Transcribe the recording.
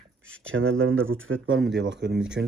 Şu kenarlarında rutubet var mı diye bakıyorum ilk önce.